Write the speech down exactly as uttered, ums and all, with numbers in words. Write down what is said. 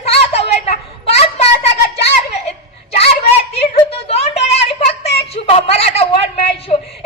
सहा संवेदना, पाच महासागर, चार वे- चार वेद, तीन ऋतू, दोन डोळे आणि फक्त एक Shubham Maratha one man show.